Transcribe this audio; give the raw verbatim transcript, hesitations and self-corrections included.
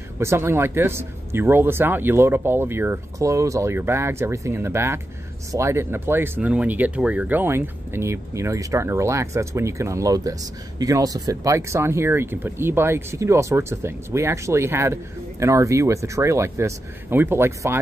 With something like this, you roll this out, you load up all of your clothes, all your bags, everything in the back, slide it into place, and then when you get to where you're going and you, you know, you're starting to relax, that's when you can unload this. You can also fit bikes on here, you can put e-bikes, you can do all sorts of things. We actually had an R V with a tray like this, and we put like five